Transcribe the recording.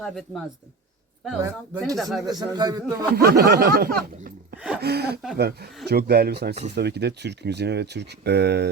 Kaybetmezdim. Ben olsam seni de Ben kesinlikle seni kaybetmezdim. kaybetmem. Ben çok değerli bir sanatçısınız tabii ki de Türk müziğine ve Türk